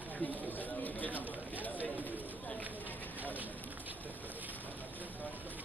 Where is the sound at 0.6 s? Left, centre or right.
Left.